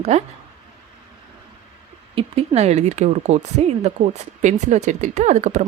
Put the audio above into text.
இப்படி நான் எழுதியிருக்கேன் ஒரு கோட்ஸு. இந்த கோட்ஸ் பென்சில் வச்சு எடுத்துக்கிட்டு அதுக்கப்புறம்.